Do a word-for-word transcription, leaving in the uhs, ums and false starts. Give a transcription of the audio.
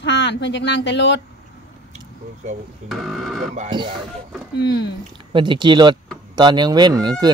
ทานเพิ่นจักนั่งแต่รถ สบายหลาย อืม เพิ่นสิขี่รถตอนยังเว้นกลางคืน.